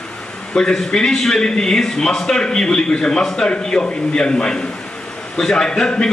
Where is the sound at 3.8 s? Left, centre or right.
Centre.